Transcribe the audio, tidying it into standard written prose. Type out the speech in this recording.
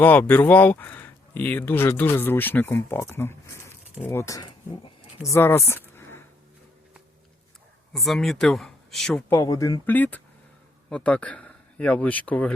Обірвав, і дуже-дуже зручно і компактно. От. Зараз замітив, що впав один плід. Отак яблучко виглядає.